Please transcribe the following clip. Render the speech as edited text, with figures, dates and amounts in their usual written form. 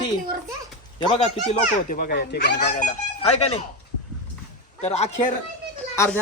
हे बघा किती लोक होते बघा या ठिकाणी बघायला, आहे का नाही? तर अखेर अर्ध्या.